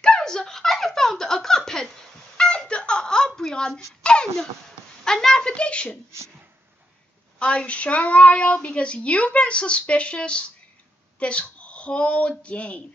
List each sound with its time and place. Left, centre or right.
0.0 s giggle: centre
5.0 s speech: centre
7.3 s speech: left